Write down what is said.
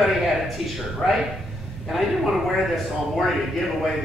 Had a t-shirt, right? And I didn't want to wear this all morning and give away.